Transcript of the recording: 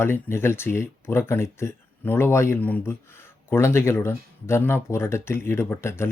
ஸ்டாலின் நிகழ்ச்சியை புறக்கணித்து நுழைவாயில் முன்பு குழந்தைகளுடன் தர்ணா போராட்டத்தில் ஈடுபட்ட.